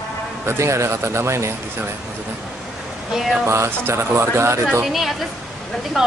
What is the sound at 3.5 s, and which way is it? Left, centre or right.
A man's voice, right.